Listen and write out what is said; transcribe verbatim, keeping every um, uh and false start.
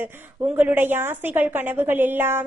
உங்களுடைய ஆசைகள், கனவுகள் எல்லாம்.